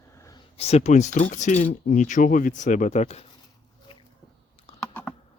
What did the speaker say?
Все по інструкції, нічого від себе, так?